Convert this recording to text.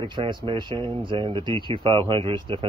Transmissions and the DQ500s, different